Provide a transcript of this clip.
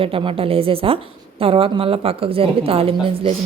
టమాటాలు వేసేసా. తర్వాత మళ్ళీ పక్కకు జరిపి తాలింపు దినుసులు వేసి.